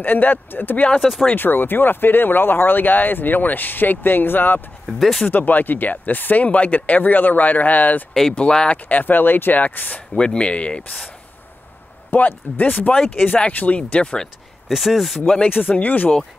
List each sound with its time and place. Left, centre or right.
0.0 s speech: left
0.9 s speech: centre
1.3 s speech: left
4.8 s speech: centre
5.3 s speech: left
8.1 s speech: centre
8.4 s speech: centre
8.8 s speech: left
10.1 s speech: centre
12.1 s speech: left
14.7 s speech: centre
15.5 s speech: left